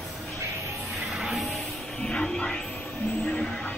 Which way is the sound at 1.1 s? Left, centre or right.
Centre.